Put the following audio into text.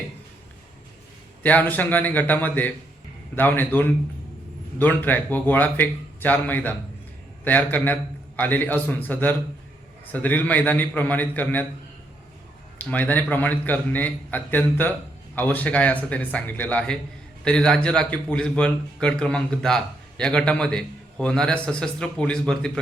त्या अनुषंगाने गटामध्ये धावणे दोन दोन ट्रॅक व गोळाफेक चार मैदान तयार करण्यात आलेले असून सदरील मैदाने प्रमाणित करणे अत्यंत आवश्यक आहे, असं त्यांनी सांगितलेलं आहे. तरी राज्य राखीव पोलीस बल गट क्रमांक 10 या गटामध्ये होणाऱ्या सशस्त्र पोलीस भरती.